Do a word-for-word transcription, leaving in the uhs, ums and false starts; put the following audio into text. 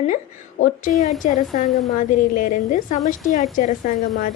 ஒற்றையாட்சி அரசாங்க மாதிரியிலிருந்து சமஷ்டி ஆட்சி அரசாங்க மாதிரி.